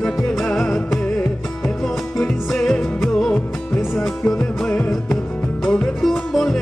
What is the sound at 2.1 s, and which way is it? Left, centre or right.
Music, centre.